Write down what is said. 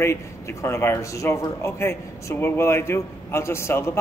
Great, the coronavirus is over. Okay, so what will I do? I'll just sell the